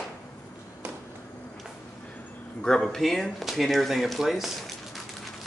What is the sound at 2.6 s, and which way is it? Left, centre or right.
Speech, centre.